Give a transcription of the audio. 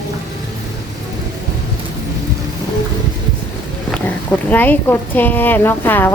กดไลค์กดแชร์เนาะค่ะ